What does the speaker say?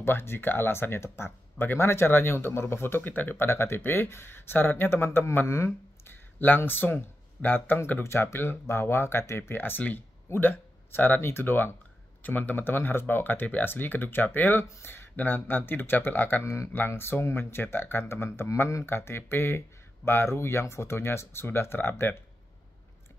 Jika alasannya tepat. Bagaimana caranya untuk merubah foto kita pada KTP? Syaratnya teman-teman langsung datang ke Dukcapil bawa KTP asli. Udah, syaratnya itu doang. Cuman teman-teman harus bawa KTP asli ke Dukcapil dan nanti Dukcapil akan langsung mencetakkan teman-teman KTP baru yang fotonya sudah terupdate.